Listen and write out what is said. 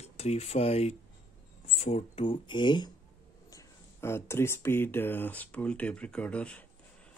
3542A, 3-speed spool tape recorder.